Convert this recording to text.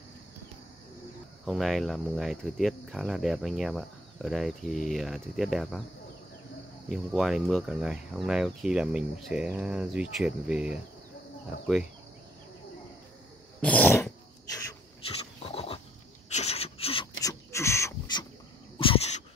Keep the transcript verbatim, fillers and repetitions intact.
Hôm nay là một ngày thời tiết khá là đẹp anh em ạ. Ở đây thì thời tiết đẹp lắm. Nhưng hôm qua thì mưa cả ngày. Hôm nay có khi là mình sẽ di chuyển về quê.